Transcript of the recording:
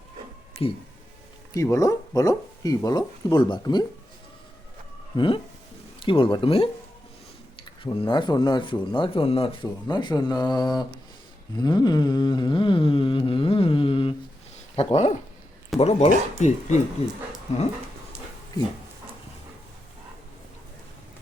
কি কি বলো, বলো কি বলো, কি বলবা তুমি? হুম, কি বলবা তুমি? সোনা সোনা সোনা সোনা সোনা সোনা। হুম হুম হুম, থাকো, হ্যাঁ? বলো বলো, কি কি কি, হুম, কি?